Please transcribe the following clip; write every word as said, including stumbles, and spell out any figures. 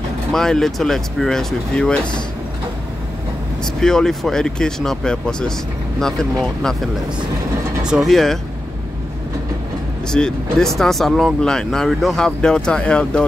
My little experience with viewers. It's purely for educational purposes, nothing more, nothing less. So here, you see distance along line. Now we don't have delta L, delta.